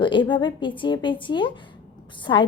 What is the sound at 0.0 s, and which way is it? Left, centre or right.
A woman's voice, left.